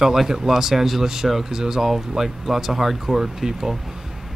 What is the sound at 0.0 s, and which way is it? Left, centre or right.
Speech, centre.